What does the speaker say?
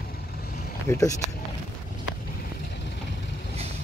Latest.